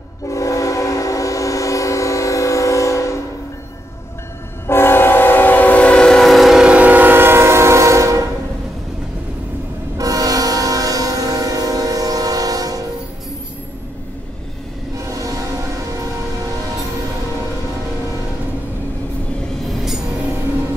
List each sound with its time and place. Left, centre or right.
0.3 s train: left
4.6 s train: left; by 8.3 s right
9.9 s train horn: right
15.1 s train: right